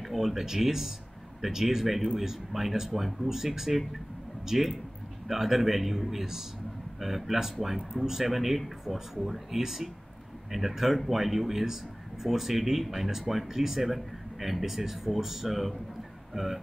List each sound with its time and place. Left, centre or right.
0.0 s speech: centre
3.3 s speech: centre
16.3 s a sound: centre